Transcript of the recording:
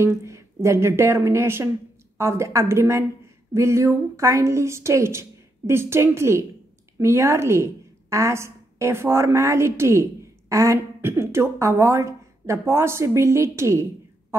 The determination of the agreement, will you kindly state distinctly, merely as a formality and to avoid the possibility.